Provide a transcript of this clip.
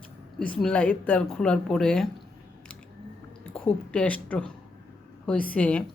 বিসমিল্লাহ। ইফতার খোলার পরে খুব টেস্ট হয়েছে।